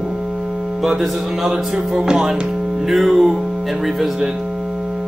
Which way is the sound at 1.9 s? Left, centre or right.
Centre.